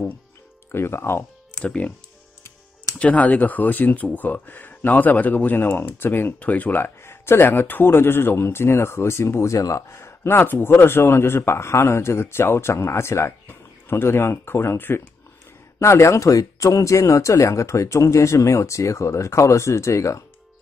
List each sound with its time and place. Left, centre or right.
0.7 s speech: left
1.6 s speech: centre
3.0 s speech: left